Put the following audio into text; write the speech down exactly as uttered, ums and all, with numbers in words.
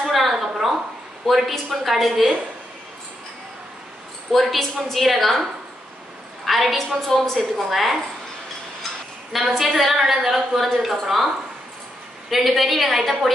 சூடானதுக்கப்புறம் ஒரு டீஸ்பூன் கடுகு, ஒரு டீஸ்பூன் ஜீரகம், அரை டீஸ்பூன் சோம்பு சேர்த்துக்கோங்க. நம்ம சேர்த்ததெல்லாம் நல்லா இந்த அளவுக்கு பொரிஞ்சதுக்கப்புறம் ரெண்டு பெரிய வெங்காயத்தை பொடி.